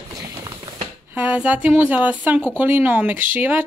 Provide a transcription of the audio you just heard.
Zatim uzela sam Kokolino omekšivač.